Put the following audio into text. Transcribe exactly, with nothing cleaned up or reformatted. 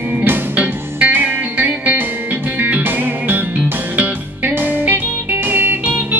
(no speech)